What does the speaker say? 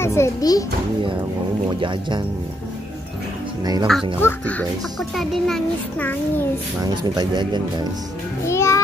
Sedih. Iya, mau jajan. Si Naila masih nggak ngerti guys. Aku tadi nangis-nangis. Nangis minta jajan guys. Iya.